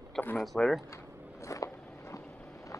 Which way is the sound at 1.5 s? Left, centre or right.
Left.